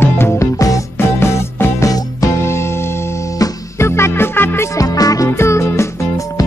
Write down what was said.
Tupat-tupat siapa itu?